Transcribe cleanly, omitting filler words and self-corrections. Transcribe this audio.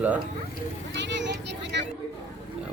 Hello.